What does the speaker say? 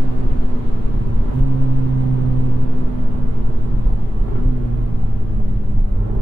(no speech)